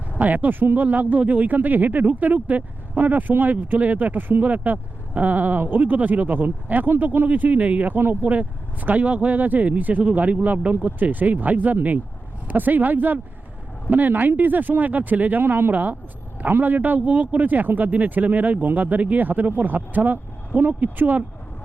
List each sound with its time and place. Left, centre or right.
0.2 s speech: right
7.3 s speech: right